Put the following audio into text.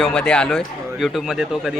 मध्ये आलोय. यूट्यूबमध्ये तो कधी.